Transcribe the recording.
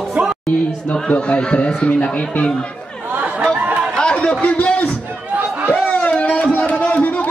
Si Snoop Dogg kay parehas kami nakaitim. Ah, Snoop Bless! Oh, nasa laban na, Snoop.